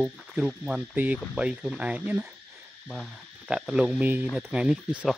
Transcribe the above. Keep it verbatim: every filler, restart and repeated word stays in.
ជ្រូកមាន់ទាក្របីខ្លួនឯងណា។ បាទ កាក់ដលងមីនៅថ្ងៃនេះគឺស្រស់។